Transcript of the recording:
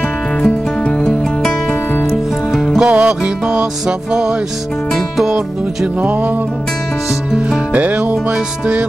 Corre nossa voz em torno de nós, é uma estrela.